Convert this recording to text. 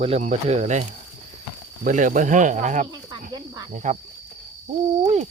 บอร์เริ่มเบอร์เทอเลย เบอร์เลอเบอร์เฮอนะครับ ให้ปั่นเย็นบาด นี่ครับ อุ้ย